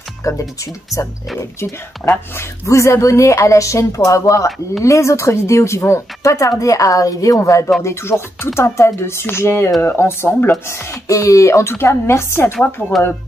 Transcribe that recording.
Comme d'habitude, ça vous avez l'habitude, voilà. Vous abonner à la chaîne pour avoir les autres vidéos qui vont pas tarder à arriver. On va aborder toujours tout un tas de sujets ensemble. Et en tout cas, merci à toi pour